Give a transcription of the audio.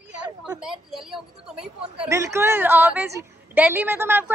मैं दिल्ली आऊंगी तो तुम्हें ही फोन करूंगी। बिल्कुल, ऑब्वियसली दिल्ली में तो मैं आपको।